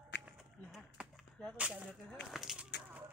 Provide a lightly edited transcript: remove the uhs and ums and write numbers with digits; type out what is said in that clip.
Dạ, dạ con chạy được rồi.